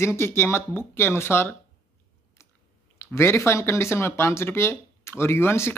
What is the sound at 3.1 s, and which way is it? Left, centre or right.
Speech, left.